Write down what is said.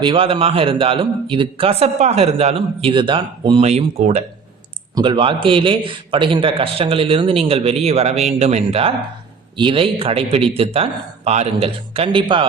விவாதமாக இருந்தாலும், இது கசப்பாக இருந்தாலும் இதுதான் உண்மையும் கூட. உங்கள் வாழ்க்கையிலே படுகின்ற கஷ்டங்களிலிருந்து நீங்கள் வெளியே வர வேண்டும் என்றால் இதை கடைபிடித்துத்தான் பாருங்கள். கண்டிப்பாக.